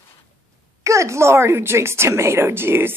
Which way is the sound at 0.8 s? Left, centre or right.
Right.